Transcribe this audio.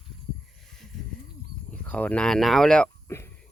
เข้าหน้าหนาวแล้ว